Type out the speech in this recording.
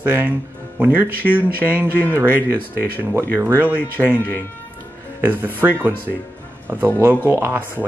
Thing, when you're changing the radio station, what you're really changing is the frequency of the local oscillator.